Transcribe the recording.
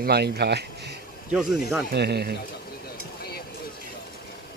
慢一拍，就是你看。嘿嘿嘿。